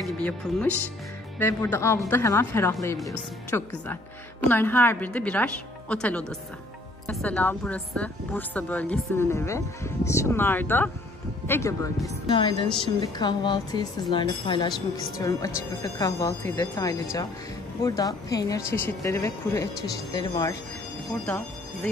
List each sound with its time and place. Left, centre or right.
0.0 s a woman's voice: centre